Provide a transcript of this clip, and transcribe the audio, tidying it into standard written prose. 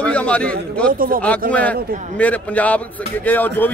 भी हमारी जो आगू हैं मेरे पंजाब के और जो भी।